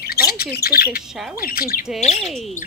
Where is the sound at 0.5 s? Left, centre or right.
Left.